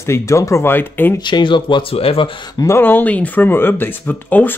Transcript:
They don't provide any changelog whatsoever, not only in firmware updates, but also